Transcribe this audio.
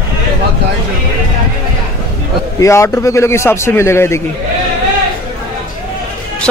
ये 8 रुपये किलो के हिसाब से मिलेगा। ये देखिए।